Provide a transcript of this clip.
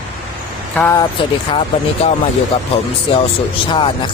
ครับ สวัสดีครับ วันนี้ก็มาอยู่กับผมเซียวสุชาตินะ